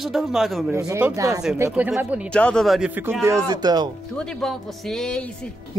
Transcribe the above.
Ajudando nós, dona Maria. É Nós estamos fazendo, né? Tem coisa mais bonita. Tchau, dona Maria. Fica com Deus, então. Tudo de bom pra vocês.